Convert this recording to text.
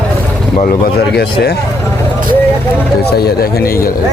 ভালো বাজার গেছে। তো চাইয়া দেখেন এই।